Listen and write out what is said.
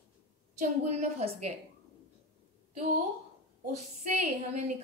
चंगुल में फंस गए, तो उससे हमें।